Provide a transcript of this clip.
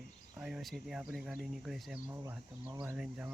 આઈઓસીથી આપણી ગાડી નીકળી છે મવા, તો મવા લઈને જવા.